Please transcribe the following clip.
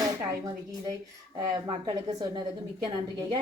Time ஒதுக்கி இதை மக்களுக்கு சொன்னதுக்கு மிக்க நன்றி ஐயா.